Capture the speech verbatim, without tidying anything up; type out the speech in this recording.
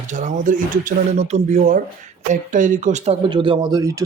যারা আমাদের ইউটিউব চ্যানেলে নতুন ভিউয়ার, একটাই রিকোয়েস্ট থাকবে, যদি আমাদের ইউটিউব।